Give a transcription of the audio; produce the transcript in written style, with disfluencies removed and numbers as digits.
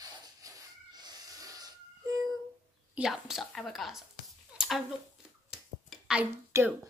Yeah, I'm sorry, I got I do.